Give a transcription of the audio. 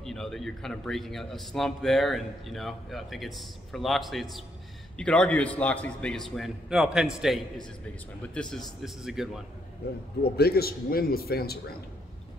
You know, that you're kind of breaking a slump there, and, you know, I think it's, for Locksley, it's, you could argue it's Locksley's biggest win. No, Penn State is his biggest win, but this is a good one. Yeah. Well, biggest win with fans around.